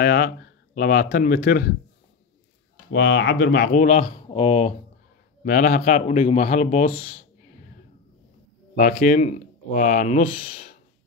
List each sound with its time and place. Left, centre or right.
0.0 s speech: left
2.9 s speech: left
5.4 s speech: left
8.7 s speech: left